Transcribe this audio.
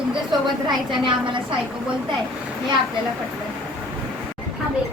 तुमच्यासोबत राहायचं आणि आम्हाला सायको बोलताय, हे आपल्याला पटलं.